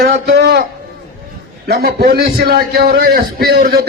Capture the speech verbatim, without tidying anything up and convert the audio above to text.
ನಮ್ಮ ಪೊಲೀಸ್ ಇಲಾಖೆಯವರು, S P ಅವ್ರ ಜೊತೆ.